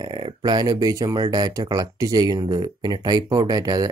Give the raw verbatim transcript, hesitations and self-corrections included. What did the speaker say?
Plan ഉപയോഗിച്ച് നമ്മൾ data collect ചെയ്യുന്നത്, പിന്നെ type of data.